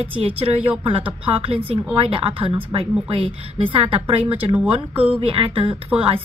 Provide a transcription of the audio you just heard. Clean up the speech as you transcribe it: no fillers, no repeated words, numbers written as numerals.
ជាជ្រើសយកផលិតផល cleansing oil ដែលអត់ត្រូវនឹងស្បែកមុខទេដោយសារតែប្រេងមួយចំនួនគឺវាអាចទៅធ្វើឲ្យ